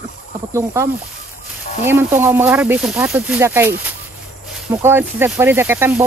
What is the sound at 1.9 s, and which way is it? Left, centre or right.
Speech, centre.